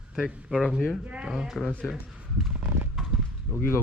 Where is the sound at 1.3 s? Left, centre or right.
Centre.